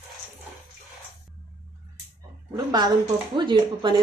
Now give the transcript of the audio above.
ఇప్పుడు బాదం పప్పు జీడిపప్పు అనేది.